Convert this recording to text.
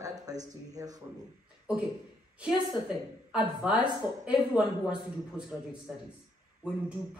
Advice do you have for me? Okay, here's the thing. Advice for everyone who wants to do postgraduate studies. When you do